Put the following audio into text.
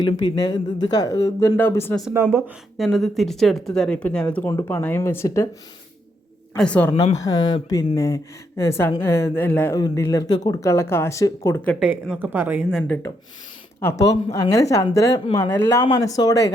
പിന്നെ ഇതുണ്ടാവും, ബിസിനസ് ഉണ്ടാകുമ്പോൾ ഞാനത് തിരിച്ചെടുത്ത് തരാം. ഇപ്പം ഞാനത് കൊണ്ട് പണയം വെച്ചിട്ട് സ്വർണം പിന്നെ എല്ലാ ഡീലർക്ക് കൊടുക്കാനുള്ള കാശ് കൊടുക്കട്ടെ എന്നൊക്കെ പറയുന്നുണ്ട് കേട്ടോ. അപ്പോൾ അങ്ങനെ ചന്ദ്രൻ എല്ലാ മനസ്സോടെ.